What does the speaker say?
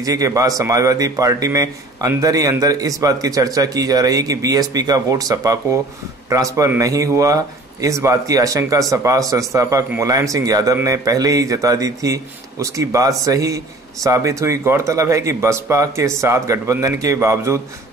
के बाद समाजवादी पार्टी में अंदर ही अंदर इस बात की चर्चा की जा रही है कि बीएसपी का वोट सपा को ट्रांसफर नहीं हुआ। इस बात की आशंका सपा संस्थापक मुलायम सिंह यादव ने पहले ही जता दी थी, उसकी बात सही साबित हुई। गौरतलब है कि बसपा के साथ गठबंधन के बावजूद।